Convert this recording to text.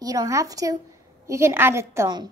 You don't have to. You can add a thong.